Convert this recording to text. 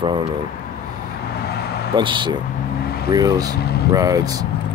From and a bunch of shit. Reels, rods.